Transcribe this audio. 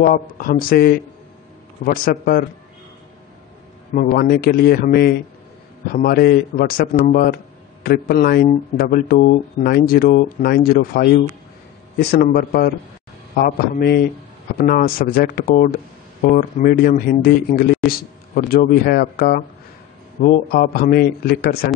आप हमसे व्हाट्सएप पर मंगवाने के लिए हमें हमारे व्हाट्सएप नंबर 9992290905 इस नंबर पर आप हमें अपना सब्जेक्ट कोड और मीडियम हिंदी, इंग्लिश और जो भी है आपका वो आप हमें लिखकर सेंड।